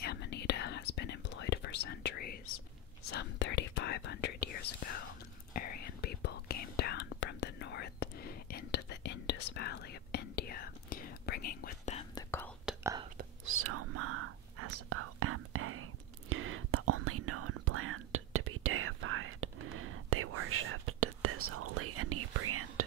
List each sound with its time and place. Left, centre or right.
0.0 s whispering: left
12.6 s whispering: centre
13.6 s whispering: right